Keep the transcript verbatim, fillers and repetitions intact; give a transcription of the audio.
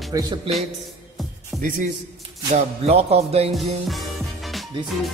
Pressure plates. This is the block of the engine. This is